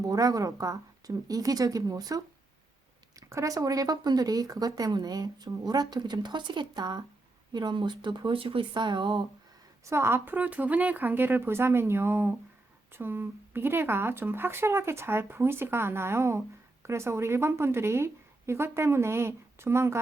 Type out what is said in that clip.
뭐라 그럴까? 좀 이기적인 모습? 그래서 우리 1번 분들이 그것 때문에 좀 우라통이 좀 터지겠다. 이런 모습도 보여주고 있어요. 그래서 앞으로 두 분의 관계를 보자면요. 좀 미래가 좀 확실하게 잘 보이지가 않아요. 그래서 우리 1번 분들이 이것 때문에 조만간